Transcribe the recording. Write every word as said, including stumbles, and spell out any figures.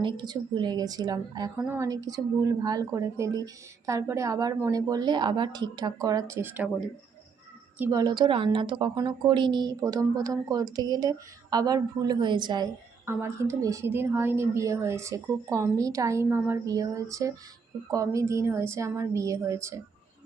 অনেক কিছু ভুলে গেছিলাম, এখনও অনেক কিছু ভুলভাল করে ফেলি, তারপরে আবার মনে পড়লে আবার ঠিকঠাক করার চেষ্টা করি। কী বলো তো, রান্না তো কখনও করিনি, প্রথম প্রথম করতে গেলে আবার ভুল হয়ে যায়। আমার কিন্তু বেশি দিন হয়নি বিয়ে হয়েছে, খুব কমই টাইম আমার বিয়ে হয়েছে, খুব কমই দিন হয়েছে আমার বিয়ে হয়েছে।